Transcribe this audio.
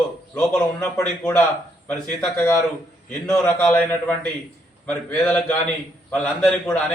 లోపల ఉన్నప్పటికీ కూడా మరి సీతక్క గారు ఎన్నో రకాలైనటువంటి మరి పేదలకు కానీ వాళ్ళందరికీ కూడా.